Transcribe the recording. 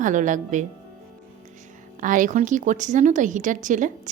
ভালো লাগবে। আর এখন কি করছে জানো তো, হিটার ছেলে।